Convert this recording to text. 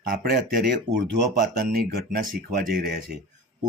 આપણે અત્યારે ઉર્ધ્વપાતનની ઘટના શીખવા જઈ રહ્યા છીએ.